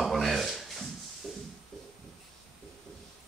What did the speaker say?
A poner.